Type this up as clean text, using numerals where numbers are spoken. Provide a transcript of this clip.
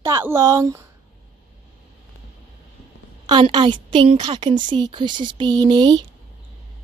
That long. And I think I can see Chris's beanie.